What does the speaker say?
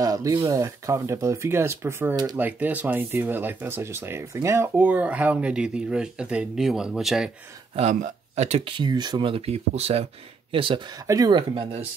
Leave a comment down below if you guys prefer like this, when I do it like this, I just lay everything out, or how I'm gonna do the new one, which I took cues from other people. So yeah, so I do recommend this.